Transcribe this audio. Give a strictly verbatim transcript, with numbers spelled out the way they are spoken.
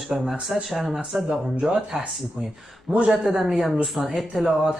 مقصد، شهر مقصد و اونجا تحصیل کنید. مجددا می‌گم دوستان، اطلاعات.